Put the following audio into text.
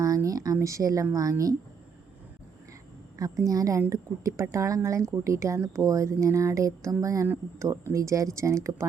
വാങ്ങി, അമിഷയെല്ലാം വാങ്ങി. അപ്പം ഞാൻ രണ്ട് കുട്ടിപ്പട്ടാളങ്ങളെയും കൂട്ടിയിട്ടാണ് പോയത്. ഞാൻ അവിടെ എത്തുമ്പോൾ ഞാൻ വിചാരിച്ചു എനിക്ക്.